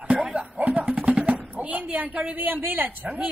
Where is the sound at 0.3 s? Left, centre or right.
Right.